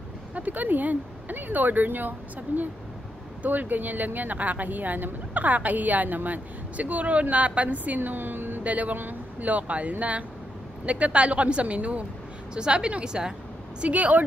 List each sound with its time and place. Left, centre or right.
0.3 s speech: right
8.6 s a woman's voice: right; by 13.3 s centre
13.7 s speech: right